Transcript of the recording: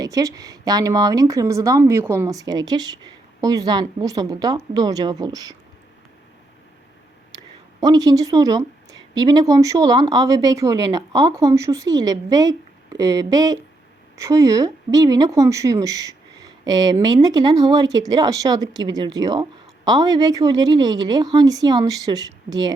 Gerekir. Yani mavinin kırmızıdan büyük olması gerekir. O yüzden Bursa burada doğru cevap olur. 12. soru. Birbirine komşu olan A ve B köylerine A komşusu ile B köyü birbirine komşuymuş. Meydana gelen hava hareketleri aşağıdaki gibidir diyor. A ve B köyleri ile ilgili hangisi yanlıştır diye.